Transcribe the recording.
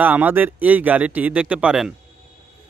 আমাদের এই গাড়িটি দেখতে পারেন।